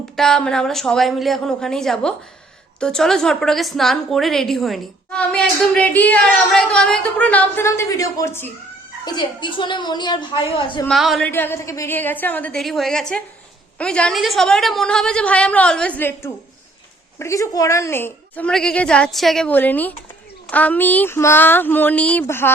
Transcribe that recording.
গ্রুপটা মানে আমরা সবাই মিলে এখন ওখানেই যাব। তো চলো ঝটপট আগে স্নান করে রেডি হয়ে নি। আমি একদম রেডি, আর আমি একদম পুরো নামতে নামতে ভিডিও করছি। এই যে পিছনে মনি আর ভাইও আছে, মা অলরেডি আগে থেকে বেরিয়ে গেছে, আমাদের দেরি হয়ে গেছে। আমি জানি যে সবার এটা মনে হবে যে ভাই আমরা always late two, but কিছু করার নেই। তোমরা কে কে যাচ্ছে আগে বলে নি। আমি, মা, মনি, ভাই।